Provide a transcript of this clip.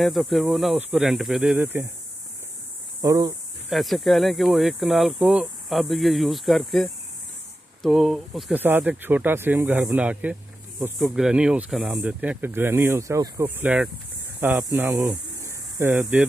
तो फिर वो ना उसको रेंट पे दे देते हैं। और ऐसे कह लें कि वो एक कनाल को अब ये यूज़ करके तो उसके साथ एक छोटा सेम घर बना के उसको ग्रैनी हाउस का नाम देते हैं। कि ग्रैनी हाउस है, उसको फ्लैट अपना वो दे।